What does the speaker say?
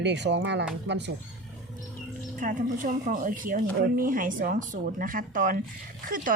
เลข 2 มาล่างวันศุกร์ ค่ะท่านผู้ชมของเออเขียวนี่เพิ่นมีให้สองสูตรนะคะ ตอนคือตอน